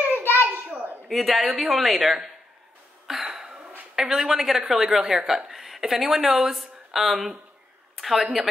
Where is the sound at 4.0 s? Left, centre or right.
Centre.